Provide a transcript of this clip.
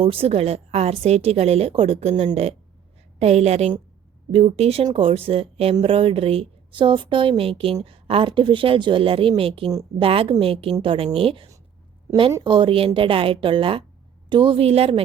കോഴ്സുകൾ RSETIകളിൽ കൊടുക്കുന്നുണ്ട്. Tailoring, beautician course, embroidery, soft toy making, artificial jewellery making, bag making തുടങ്ങി men oriented ആയിട്ടുള്ള two wheeler.